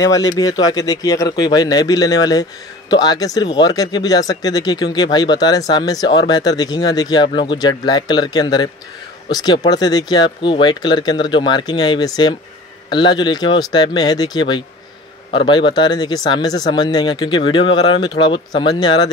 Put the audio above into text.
वाले भी है तो आके देखिए, अगर कोई भाई नए भी लेने वाले हैं तो आके सिर्फ गौर करके भी जा सकते हैं। देखिए क्योंकि भाई बता रहे हैं सामने से और बेहतर दिखेगा। देखिए आप लोगों को jet black colour के अंदर है, उसके ऊपर से देखिए आपको वाइट कलर के अंदर जो मार्किंग आई हुई है सेम अल्लाह जो लिखे हुआ उस टाइप में है। देखिए भाई, और भाई बता रहे हैं देखिए सामने से समझ नहीं आएगा क्योंकि वीडियो में वगैरह में भी थोड़ा बहुत समझ नहीं आ रहा।